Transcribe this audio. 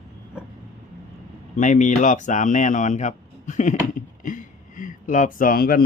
ไม่มีรอบสามแน่นอนครับ รอบสองก็